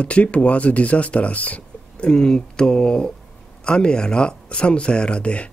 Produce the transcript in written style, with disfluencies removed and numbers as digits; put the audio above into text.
Trip was disastrous. 雨やら寒さやらで。